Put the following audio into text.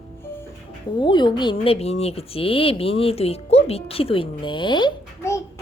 오, 여기 있네, 미니, 그지? 미니도 있고 미키도 있네.